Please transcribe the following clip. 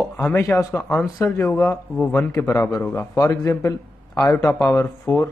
हमेशा उसका आंसर जो होगा वो 1 के बराबर होगा। For example iota power 4।